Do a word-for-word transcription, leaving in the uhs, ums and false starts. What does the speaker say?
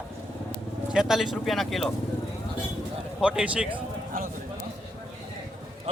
છેતાલીસ રૂપિયાના kilo, forty six.